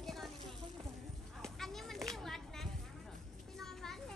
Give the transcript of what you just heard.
จะนอนยังไง อันนี้มันที่วัดนะ ไปนอนวัดเลย